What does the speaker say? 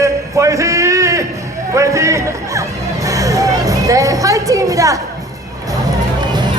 파이팅! 파이팅! 네, 화이팅입니다.